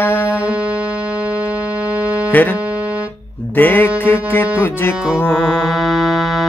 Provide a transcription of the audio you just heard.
फिर देख के तुझको।